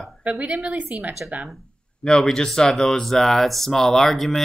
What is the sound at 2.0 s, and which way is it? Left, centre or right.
Speech, centre.